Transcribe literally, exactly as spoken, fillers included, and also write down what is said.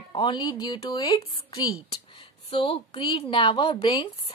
Only due to its greed. So greed never brings.